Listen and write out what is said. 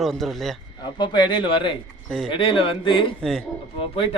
வந்துடும் இல்லையா? அப்பப்போ இடையில வர்றேன். இடையில வந்து அப்போ போயிட்டு.